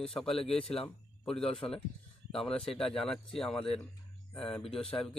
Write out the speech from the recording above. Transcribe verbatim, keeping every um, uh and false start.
সকালে গিয়েছিলাম পরিদর্শনে, তো আমরা সেটা জানাচ্ছি আমাদের বিডিও সাহেবকে।